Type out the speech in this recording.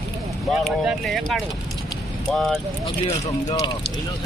12. 1091. 5. 1110.